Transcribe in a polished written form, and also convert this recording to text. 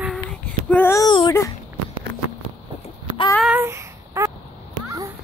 Rude.